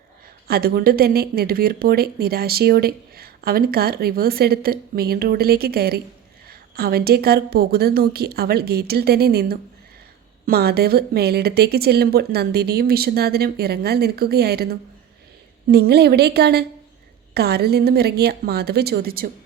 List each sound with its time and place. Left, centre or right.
0.4 s speech: right